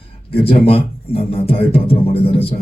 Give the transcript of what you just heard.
ಗಿರ್ಜಮ್ಮ ನನ್ನ ತಾಯಿ ಪಾತ್ರ ಮಾಡಿದ್ದಾರೆ. ಸೊ.